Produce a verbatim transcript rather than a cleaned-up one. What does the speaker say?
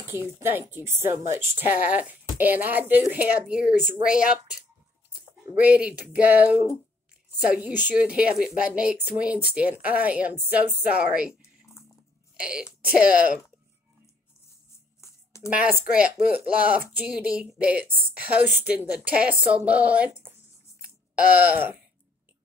Thank you, thank you so much, Ty. And I do have yours wrapped, ready to go. So you should have it by next Wednesday. And I am so sorry to My Scrapbook Life, Judy, that's hosting the Tassel Month. Uh,